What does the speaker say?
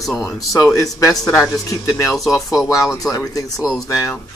On. So it's best that I just keep the nails off for a while until everything slows down.